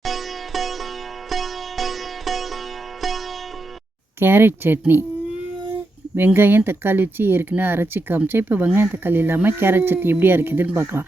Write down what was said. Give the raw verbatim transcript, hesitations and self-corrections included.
Carrot chutney. வெங்காயம் தக்காளி வச்சு ஏற்கனவே அரைச்சி காமிச்சேன். இப்போ வெங்காயம் தக்காளி இல்லாமல் கேரட் சட்னி எப்படி அரைக்கிறதுன்னு பார்க்கலாம்.